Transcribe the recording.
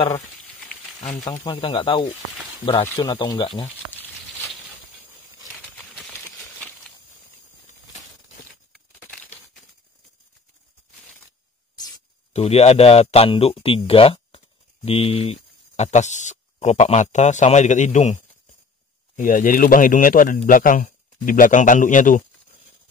Terantang, cuma kita nggak tahu beracun atau enggaknya. Tuh dia ada tanduk 3 di atas kelopak mata sama di dekat hidung. Iya, jadi lubang hidungnya itu ada di belakang tanduknya tuh.